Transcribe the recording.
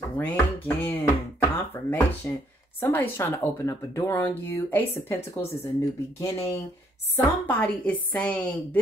Ring in. Confirmation. Somebody's trying to open up a door on you. Ace of Pentacles is a new beginning. Somebody is saying